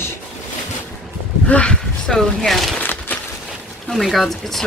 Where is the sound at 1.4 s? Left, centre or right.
Left.